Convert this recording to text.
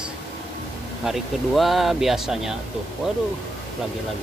Hari kedua biasanya tuh, waduh, lagi-lagi.